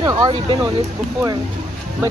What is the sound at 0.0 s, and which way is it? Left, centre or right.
Speech, centre.